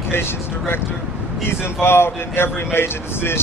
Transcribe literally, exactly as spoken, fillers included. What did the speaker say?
Communications director. He's involved in every major decision.